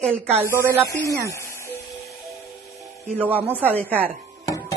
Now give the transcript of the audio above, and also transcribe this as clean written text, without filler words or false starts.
El caldo de la piña y lo vamos a dejar.